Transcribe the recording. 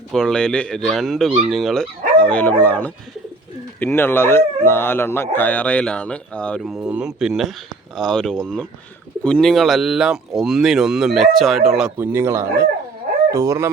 കൊള്ളയിൽ 2 കുഞ്ഞുങ്ങൾ അവൈലബിളാണ്. പിന്നുള്ളത് 4 എണ്ണം കയറയിലാണ്. ആ ഒരു 3ഉം പിന്നെ ആ ഒരു 1ഉം. കുഞ്ഞുങ്ങളെല്ലാം ഒന്നിനൊന്ന് മെച്ചമായിട്ടുള്ള കുഞ്ഞുങ്ങളാണ്. ടൂർണമെൻറ്റ്.